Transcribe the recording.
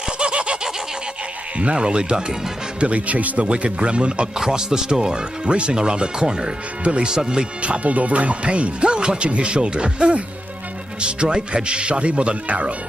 Narrowly ducking, Billy chased the wicked gremlin across the store. Racing around a corner, Billy suddenly toppled over in pain, clutching his shoulder. Stripe had shot him with an arrow.